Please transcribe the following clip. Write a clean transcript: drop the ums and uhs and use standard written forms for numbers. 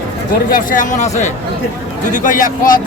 গরুর ব্যবসা এমন আছে, যদি কয় এক পোয়া।